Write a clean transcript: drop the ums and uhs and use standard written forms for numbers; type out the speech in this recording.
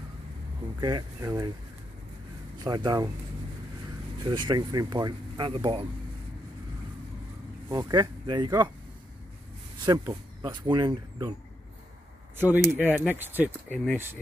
Okay, and then slide down to the strengthening point at the bottom. Okay, there you go. Simple. That's one end done. So the next tip in this